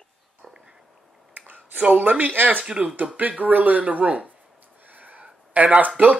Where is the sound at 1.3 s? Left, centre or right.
Right.